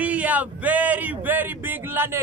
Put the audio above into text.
We are very, very big learned.